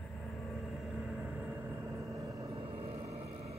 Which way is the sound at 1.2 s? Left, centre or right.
Centre.